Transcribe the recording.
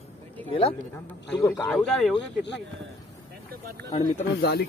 गेला. येऊ द्या, येऊ दे तिथं. आणि मित्रांनो, जाली.